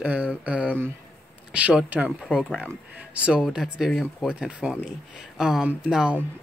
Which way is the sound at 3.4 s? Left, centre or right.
Centre.